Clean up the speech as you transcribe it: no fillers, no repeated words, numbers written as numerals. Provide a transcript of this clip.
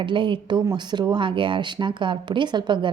ಕಡಲೆ ಹಿಟ್ಟು, ಮೊಸರು, ಹಾಗೆ ಅರಿಶಿನ, ಖಾರ ಪುಡಿ, ಸ್ವಲ್ಪ ಗರಂ.